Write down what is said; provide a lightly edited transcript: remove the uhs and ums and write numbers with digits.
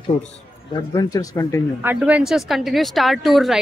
Tours. The adventures continue. Adventures continue. Star Tour ride.